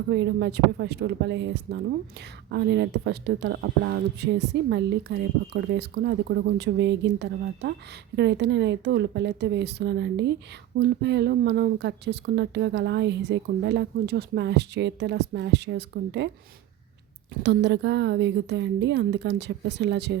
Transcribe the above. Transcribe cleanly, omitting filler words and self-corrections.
వేయడం మర్చిపోయి ఫస్ట్ ఉల్లిపాయలు వేస్తున్నాను. నేనైతే ఫస్ట్ అప్పుడు ఆగు చేసి మళ్ళీ కరివేపాకు కూడా వేసుకుని అది కూడా కొంచెం వేగిన తర్వాత ఇక్కడైతే నేనైతే ఉల్లిపాయలు అయితే వేస్తున్నానండి. ఉల్లిపాయలు మనం కట్ చేసుకున్నట్టుగా అలా వేసేయకుండా ఇలా కొంచెం స్మాష్ చేస్తే ఇలా స్మాష్ చేసుకుంటే తొందరగా వేగుతాయండి. అందుకని చెప్పేసి ఇలా చేస్తాను.